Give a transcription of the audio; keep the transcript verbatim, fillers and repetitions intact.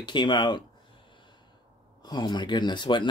It came out, oh my goodness, what,